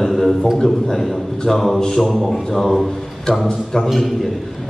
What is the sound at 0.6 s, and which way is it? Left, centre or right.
A man's voice, centre.